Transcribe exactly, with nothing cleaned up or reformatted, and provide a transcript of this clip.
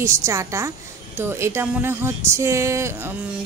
চাটা। তো এটা মনে হচ্ছে।